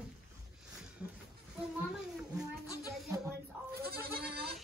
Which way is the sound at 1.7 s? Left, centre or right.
Centre.